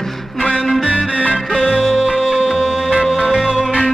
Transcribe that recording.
When did it come?